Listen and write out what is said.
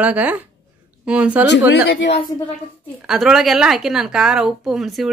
ಒಳಗ ಒಂದು ಸ್ವಲ್ಪ ಅದ್ರೊಳಗೆಲ್ಲ ಹಾಕಿ ನಾನು ಖಾರ, ಉಪ್ಪು, ಹುಣಸಿ.